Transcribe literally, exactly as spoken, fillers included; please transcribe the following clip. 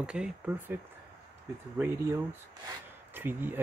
Okay, perfect. With radios, three D.